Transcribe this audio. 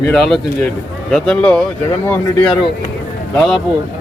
మీరు ఆలోచన చేయండి. గతంలో జగన్మోహన్ రెడ్డి గారు దాదాపు